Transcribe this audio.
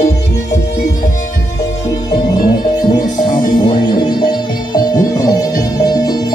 Rogo Samboyo Putra.